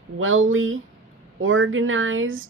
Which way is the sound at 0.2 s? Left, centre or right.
Right.